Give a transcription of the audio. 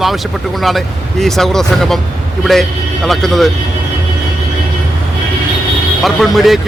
ആവശ്യപ്പെട്ടുകൊണ്ടാണ് ഈ സൗഹൃദ സംഗമം ഇവിടെ നടക്കുന്നത്. പർപ്പിൾ മീഡിയയ്ക്ക്.